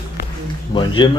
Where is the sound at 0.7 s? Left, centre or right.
Centre.